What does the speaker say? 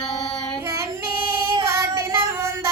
ಎಮ್ಮಿ ಒಡ್ಡಿನ ಮುಂದ.